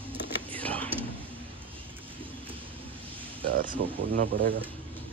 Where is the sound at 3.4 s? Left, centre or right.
Right.